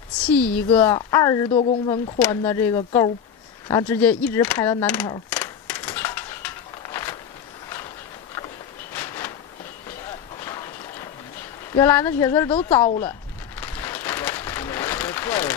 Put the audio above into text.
砌一个20多公分宽的这个沟，然后直接一直拍到南头。原来那铁丝都糟了。